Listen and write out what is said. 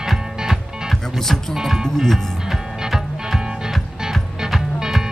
That was some song about the boogie woogie.